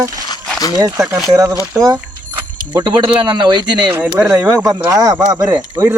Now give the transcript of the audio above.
ನಿನ್ನ ಏಜ್ ತಕ್ಕಂತ ಇರೋದು ಬಿಟ್ಟು. ಬಿಟ್ಟು ಬಿಡ್ರಲ್ಲ, ನನ್ನ ಒಯ್ತೀನಿ. ಇಲ್ಲಿ ಬರ್ರಿ, ಇವಾಗ ಬಂದ್ರಾ? ಬಾ ಬರ್ರಿ, ಒಯ್ರಿ.